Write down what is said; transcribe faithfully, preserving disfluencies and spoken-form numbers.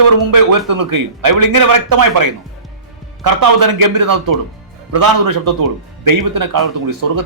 മുമ്പേ ഉയർത്തി നിൽക്കുകയും ബൈബിൾ ഇങ്ങനെ വ്യക്തമായി പറയുന്നു, കർത്താവ് തന്നെ ഗംഭീരനാദത്തോടും പ്രധാന ശബ്ദത്തോടും ദൈവത്തിന്റെ കാഹളത്തോടും കൂടി സ്വർഗ.